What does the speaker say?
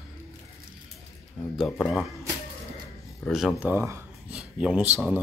Dá pra jantar e almoçar na